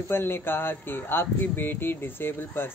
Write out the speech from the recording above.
Principal ने कहा कि आपकी बेटी डिसेबल पर्सन।